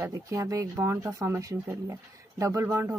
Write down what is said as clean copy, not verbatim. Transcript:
देखिए यहाँ पे एक बॉन्ड का फॉर्मेशन कर लिया, डबल बॉन्ड हो।